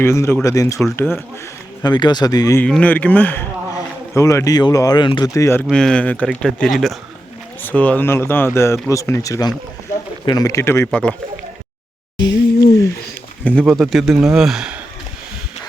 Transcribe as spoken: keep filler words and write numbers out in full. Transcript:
விழுந்துடக்கூடாதுன்னு சொல்லிட்டு. Because அது இன்ன வரைக்குமே எவ்வளோ அடி, எவ்வளோ ஆழன்றது யாருக்குமே கரெக்டாக தெரியல. ஸோ அதனால தான் அதை க்ளோஸ் பண்ணி வச்சுருக்காங்க. சரி, நம்ம கிட்ட போய் பார்க்கலாம். எங்கே பார்த்தா தெரியுதுங்களா?